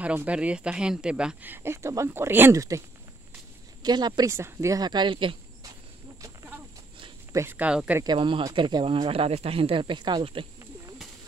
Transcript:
Dejaron perdida esta gente, va. Estos van corriendo usted. ¿Qué es la prisa de sacar el qué? Pescado. Pescado. ¿Cree que van a agarrar esta gente del pescado usted?